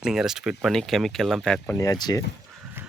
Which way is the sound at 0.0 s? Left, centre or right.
Centre.